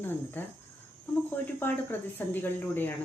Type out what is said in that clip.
എന്നത് നമുക്ക് ഒരുപാട് പ്രതിസന്ധികളിലൂടെയാണ്.